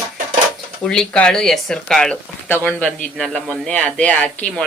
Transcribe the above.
ಹುಳ್ಳಿಕಾಳು, ಹೆಸರು ಕಾಳು ತಗೊಂಡ್ ಬಂದಿದ್ನಲ್ಲ ಮೊನ್ನೆ, ಅದೇ ಹಾಕಿ.